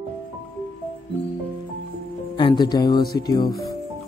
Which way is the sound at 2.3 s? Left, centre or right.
Centre.